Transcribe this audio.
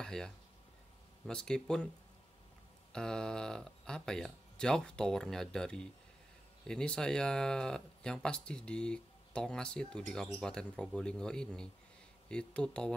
Ya. Meskipun apa ya, jauh towernya dari ini, saya yang pasti di Tongas itu di Kabupaten Probolinggo ini, itu tower.